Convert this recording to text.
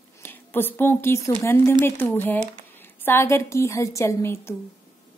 पुष्पों की सुगंध में तू है, सागर की हलचल में तू।